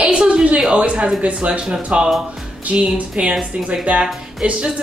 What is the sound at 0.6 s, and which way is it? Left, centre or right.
Speech, right.